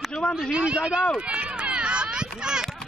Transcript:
Giovanni, side out.